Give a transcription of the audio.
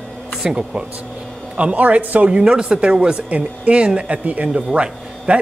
Single quotes. All right, so you notice that there was an N at the end of right. That